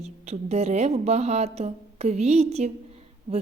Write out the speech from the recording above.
Тут дерев багато, квітів.